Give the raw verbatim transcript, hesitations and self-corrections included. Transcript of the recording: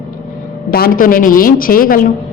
దానితో నేను ఏం చేయగలను?